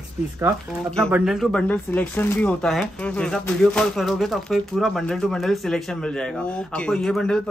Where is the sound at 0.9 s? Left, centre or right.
Centre.